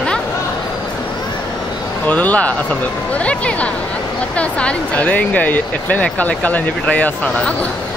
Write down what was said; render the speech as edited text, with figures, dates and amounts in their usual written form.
వదల్లా అసలు, వదలట్లేదా మొత్తం సాధించాలి. అదే ఇంకా ఎట్లయినా ఎక్కాలి ఎక్కాలని చెప్పి ట్రై చేస్తున్నాడు.